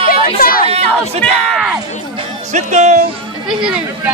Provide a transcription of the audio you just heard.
Sit down. Sit down. This isn't.